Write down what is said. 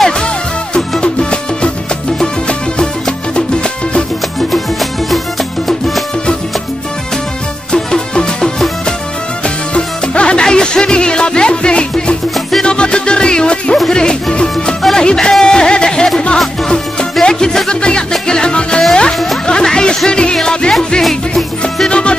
راه معيشني la belle vie، sinon ما تدري وتفكري راهي معاه حكمة، لكن تبقى يعطيك العمى. راه معيشني la belle vie، sinon ما.